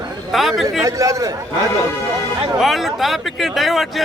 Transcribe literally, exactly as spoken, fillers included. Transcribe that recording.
Topic వాళ్ళు topic ని divert.